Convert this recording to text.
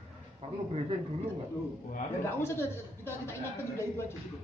Perlu briefing dulu nggak? Ya enggak usah, kita ingatkan sudah itu aja cukup.